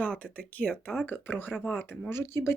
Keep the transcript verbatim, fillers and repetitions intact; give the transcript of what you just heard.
Таке, так, програвати можуть і.